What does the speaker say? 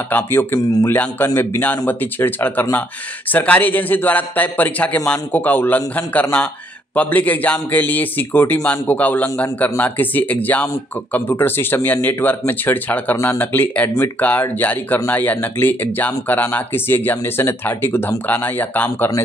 कापियों के मूल्यांकन में बिना अनुमति छेड़छाड़ करना, सरकारी एजेंसी द्वारा तय परीक्षा के मानकों का उल्लंघन करना, पब्लिक एग्जाम के लिए सिक्योरिटी मानकों का उल्लंघन करना, किसी exam computer system या नेटवर्क में छेड़छाड़ करना, नकली एडमिट कार्ड जारी करना या नकली एग्जाम कराना, किसी एग्जामिनेशन अथॉरिटी को धमकाना या काम करने।